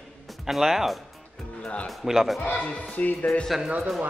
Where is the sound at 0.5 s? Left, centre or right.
Centre.